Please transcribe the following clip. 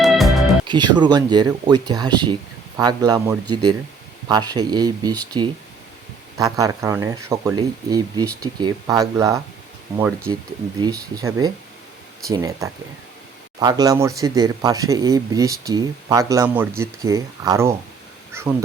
কিশোরগঞ্জের ঐতিহাসিক পাগলা মসজিদের পাশে এই ব্রিজটি থাকার কারণে সকলেই এই ব্রিজটিকে পাগলা মসজিদ ব্রিজ হিসাবে চিনে থাকে। পাগলা মসজিদের পাশে এই ব্রিজটি পাগলা মসজিদকে আরও সুন্দর।